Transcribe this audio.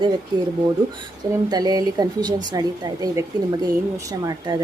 ವ್ಯಕ್ತಿ ಇರ್ಬೋದು. ಸೊ ನಿಮ್ಮ ತಲೆಯಲ್ಲಿ ಕನ್ಫ್ಯೂಷನ್ಸ್ ನಡೀತಾ ಇದೆ, ಈ ವ್ಯಕ್ತಿ ನಿಮಗೆ ಏನು ಯೋಚನೆ ಮಾಡ್ತಾ ಇದ್ದಾರೆ.